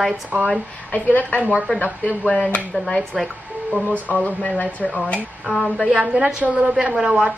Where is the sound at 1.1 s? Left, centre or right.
Left.